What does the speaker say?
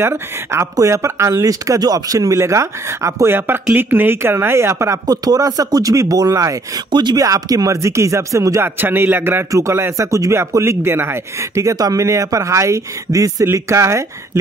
आपको यहाँ पर अनलिस्ट का जो ऑप्शन मिलेगा, आपको यहाँ पर क्लिक नहीं करना है। यहाँ पर आपको थोड़ा सा कुछ भी बोलना है, कुछ भी आपकी मर्जी के हिसाब से, मुझे अच्छा नहीं लग रहा है ट्रूकॉलर, ऐसा कुछ भी आपको लिख देना है, ठीक है। तो अब मैंने यहाँ पर हाई this लिखा है।